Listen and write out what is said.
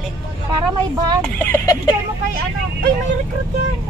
Para may bag. Bigay mo kay ano. Ay, may recruit yan.